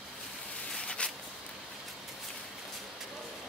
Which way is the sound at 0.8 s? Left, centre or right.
Centre.